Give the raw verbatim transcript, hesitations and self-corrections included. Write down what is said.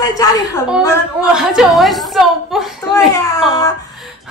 在家里很闷，我而且我会受不了。对呀。